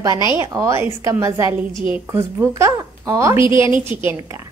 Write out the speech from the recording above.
बनाइए और इसका मज़ा लीजिए खुशबू का और बिरयानी चिकन का।